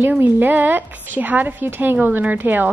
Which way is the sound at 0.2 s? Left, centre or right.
Right.